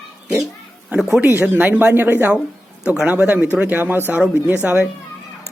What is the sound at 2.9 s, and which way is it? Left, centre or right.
Speech, centre.